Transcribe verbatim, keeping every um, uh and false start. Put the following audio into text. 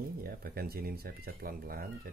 Ya, bagian sini saya pijat pelan-pelan.